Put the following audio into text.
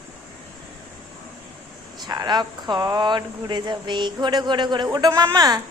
সারাক্ষণ ঘুরে যাবে, ঘুরে ঘুরে ঘুরে। ওটো মামা।